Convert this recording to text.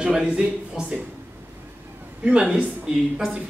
Naturalisé français. Humaniste et pacifiste.